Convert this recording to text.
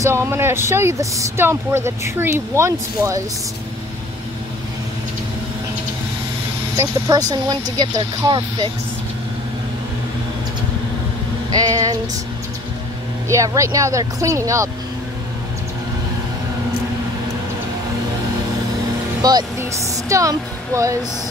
So I'm gonna show you the stump where the tree once was. I think the person went to get their car fixed. And yeah, right now they're cleaning up. But the stump was